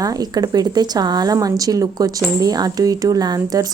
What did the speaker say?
ఇక్కడ పెడితే చాలా మంచి లుక్ వచ్చింది. అటు ఇటు ల్యాంతర్స్.